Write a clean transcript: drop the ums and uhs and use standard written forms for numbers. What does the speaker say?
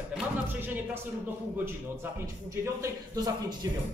Mam na przejrzenie prasy równo pół godziny, od za pięć pół dziewiątej do za pięć dziewiątej.